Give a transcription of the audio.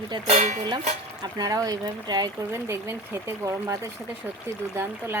তৈরি করলাম। আপনারাও এইভাবে ট্রাই করবেন, দেখবেন খেতে গরম ভাতের সাথে সত্যি দুর্দান্ত লাগে।